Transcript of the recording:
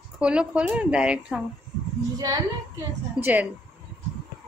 खोलो खोलो डायरेक्ट। हाँ। जेल है कैसा? जेल।